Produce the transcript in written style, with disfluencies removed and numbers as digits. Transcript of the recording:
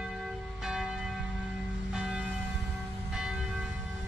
(no speech)